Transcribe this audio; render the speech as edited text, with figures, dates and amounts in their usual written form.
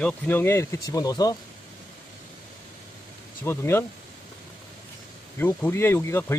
이 군형에 이렇게 집어넣어서 집어두면 요 고리에 여기가